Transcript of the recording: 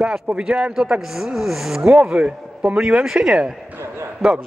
Aż powiedziałem to tak z głowy. Pomyliłem się? Nie. Nie. Dobrze.